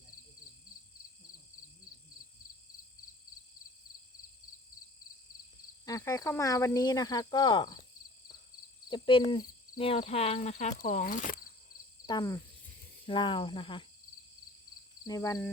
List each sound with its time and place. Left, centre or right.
5.8 s speech: centre
8.9 s speech: left
12.0 s speech: centre
15.0 s speech: centre